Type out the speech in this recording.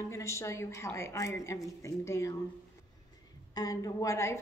I'm going to show you how I iron everything down. And what I've